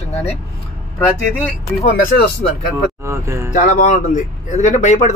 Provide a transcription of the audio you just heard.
కానీ ప్రతిదీ info message వస్తుందండి. చాలా బాగుంటుంది. ఎందుకంటే భయపడి.